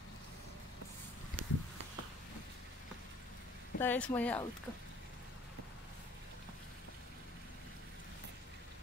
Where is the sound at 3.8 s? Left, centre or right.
Centre.